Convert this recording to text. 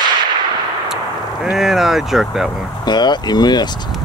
And I jerked that one. You missed.